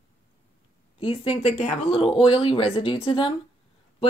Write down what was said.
These things, like, they have a little oily residue to them, but